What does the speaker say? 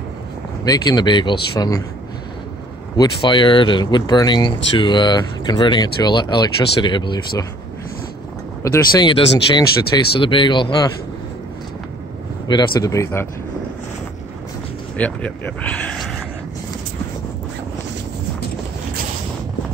Making the bagels from wood-fired and wood burning to converting it to electricity, I believe so. But they're saying it doesn't change the taste of the bagel. We'd have to debate that. Yep.